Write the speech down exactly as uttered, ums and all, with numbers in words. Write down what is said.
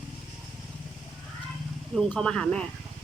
ลุงเขามาหาแม่